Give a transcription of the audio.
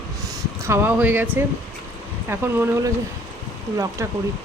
খাওয়া হয়ে গেছে। এখন মনে হলো যে ব্লগটা করি।